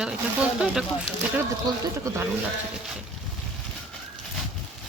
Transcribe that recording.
এটা বলতো, এটা খুব দারুণ লাগছে দেখতে।